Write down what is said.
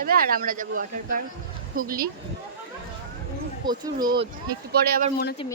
আর আমরা যাবো water park Hooghly. প্রচুর রোদ, একটু পরে আবার মনে হচ্ছে।